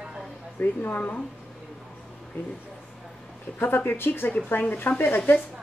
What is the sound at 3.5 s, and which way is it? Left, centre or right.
A woman's voice, left.